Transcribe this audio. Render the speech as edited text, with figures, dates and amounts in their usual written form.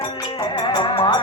அம்மா.